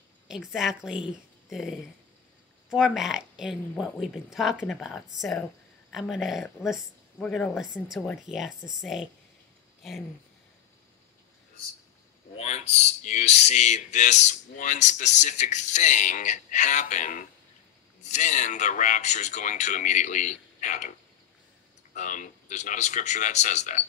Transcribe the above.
Exactly the format in what we've been talking about. So I'm going to listen. We're going to listen to what he has to say. And once you see this one specific thing happen, then the rapture is going to immediately happen. There's not a scripture that says that.